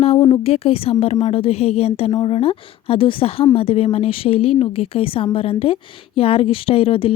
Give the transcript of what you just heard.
ನಾವು ನುಗ್ಗೆಕಾಯಿ ಸಾಂಬಾರು ಮಾಡೋದು ಹೇಗೆ ಅಂತ ನೋಡೋಣ. ಅದು ಸಹ ಮದುವೆ ಮನೆ ಶೈಲಿ ನುಗ್ಗೆಕಾಯಿ ಸಾಂಬಾರು ಅಂದರೆ ಯಾರಿಗಿಷ್ಟ ಇರೋದಿಲ್ಲ.